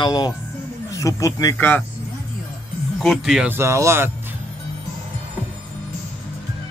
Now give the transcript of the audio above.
Suputnika, kutija za alat.